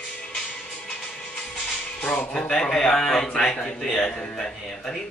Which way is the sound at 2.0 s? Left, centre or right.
Left.